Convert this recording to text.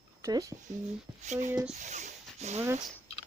Cześć, i to jest dworzec.